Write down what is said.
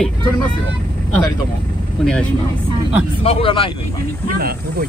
撮りますよ、二人とも。お願いします。スマホがないの今。今動い